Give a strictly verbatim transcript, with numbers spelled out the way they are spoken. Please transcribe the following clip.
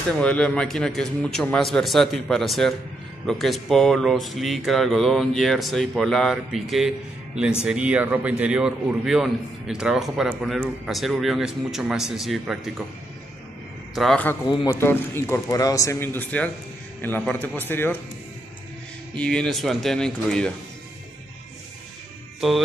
Este modelo de máquina que es mucho más versátil para hacer lo que es polos, licra, algodón, jersey, polar, piqué, lencería, ropa interior, urbión. El trabajo para poner, hacer urbión es mucho más sencillo y práctico. Trabaja con un motor incorporado semi-industrial en la parte posterior y viene su antena incluida. Todo.